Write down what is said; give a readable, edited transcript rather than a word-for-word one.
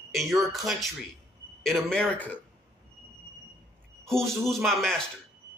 In your country, in America. Who's my master?